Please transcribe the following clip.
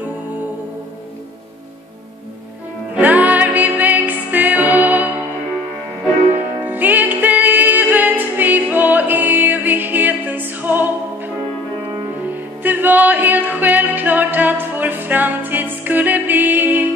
När vi växte upp lekte livet, vi var evighetens hopp. Det var helt självklart att vår framtid skulle bli.